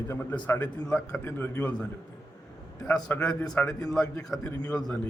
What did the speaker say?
त्याच्यामधले 3.5 लाख खाते रिन्युअल झाले होते. त्या सगळ्या जे 3.5 लाख जे खाते रिन्युअल झाले.